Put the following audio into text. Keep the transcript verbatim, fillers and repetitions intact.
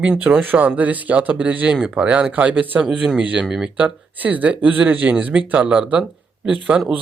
bin tron şu anda riske atabileceğim bir para. Yani kaybetsem üzülmeyeceğim bir miktar. Siz de üzüleceğiniz miktarlardan lütfen uzak.